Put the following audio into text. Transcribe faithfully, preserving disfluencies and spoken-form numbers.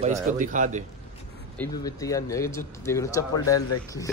भाई इसको दिखा दे, ये भी तैयार नहीं है, जो देख लो चप्पल डाल रखी।